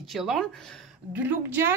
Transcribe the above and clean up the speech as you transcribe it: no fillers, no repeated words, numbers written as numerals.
Qëllon, dy lugë gjalpë.